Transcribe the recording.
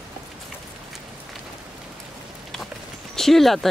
Чилята.